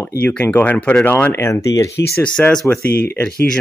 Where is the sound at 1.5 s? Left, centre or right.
Left.